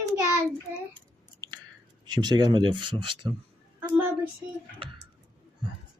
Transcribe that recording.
Geldi. Kimse gelmedi fıstığım. Ama bir şey.